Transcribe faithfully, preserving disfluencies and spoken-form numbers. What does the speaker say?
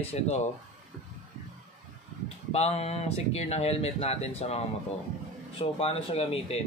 Ito, pang secure ng helmet natin sa mga motor. So, paano siya gamitin?